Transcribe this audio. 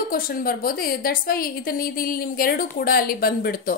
Question ಬರ್ಬೋದು. That's why ಇದನ್ನ ಇದು ಇಲ್ಲಿ ನಿಮ್ಗೆ ಎರಡು ಕೂಡ ಅಲ್ಲಿ ಬಂದ್ಬಿಡ್ತು.